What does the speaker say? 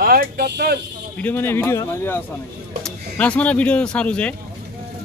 ভিডিঅ' মানে ভিডিঅ' মাছ মৰা ভিডিঅ' চাৰো যে।